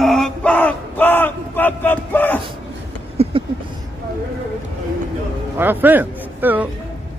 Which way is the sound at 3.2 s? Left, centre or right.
Right.